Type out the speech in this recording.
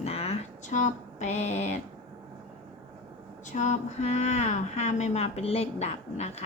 นะ ชอบ8ชอบ5 5ไม่มาเป็นเลขดับนะคะ